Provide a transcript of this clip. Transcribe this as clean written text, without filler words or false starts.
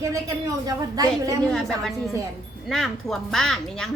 ก็บเล็กเก็บน้อยจะได้อยู่แล้ว แจกขี้เหงื่อแบบ 3-4 แสน น้ำท่วมบ้านนี่ยัง